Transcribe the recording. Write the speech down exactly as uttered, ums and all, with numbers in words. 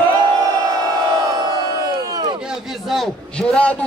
Peguei a visão, jurado.